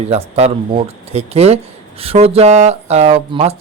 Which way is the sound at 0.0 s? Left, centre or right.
Right.